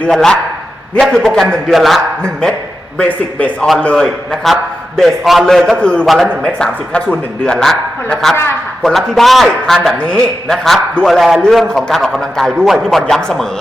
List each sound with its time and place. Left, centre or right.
0.1 s a man's voice: centre
3.0 s a man's voice: centre
5.7 s a man's voice: centre